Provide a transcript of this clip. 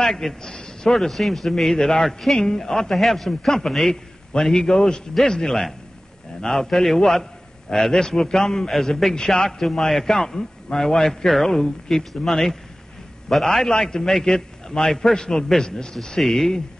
Fact, it sort of seems to me that our king ought to have some company when he goes to Disneyland. And I'll tell you what, this will come as a big shock to my accountant, my wife Carol, who keeps the money. But I'd like to make it my personal business to see